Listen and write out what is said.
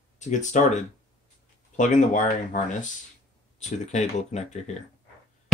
To get started, plug in the wiring harness to the cable connector here.